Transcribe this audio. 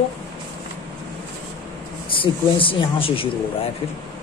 Sequence यहाँ से शुरू हो रहा है फिर।